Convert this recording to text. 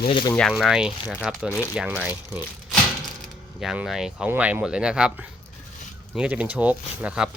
นี่ก็จะเป็นยางในนะครับ ตัวนี้ยางในนี่ ยางในของใหม่หมดเลยนะครับ นี่ก็จะเป็นโช้คนะครับ